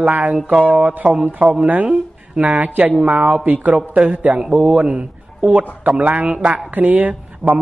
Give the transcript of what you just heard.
ឡើងកធំធំហ្នឹងណា ចេញមកពីគ្រប់ទិសទាំង4 អួតកម្លាំងដាក់គ្នា។